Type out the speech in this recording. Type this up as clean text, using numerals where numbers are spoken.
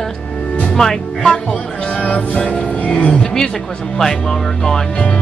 My potholders. The music wasn't playing while we were gone.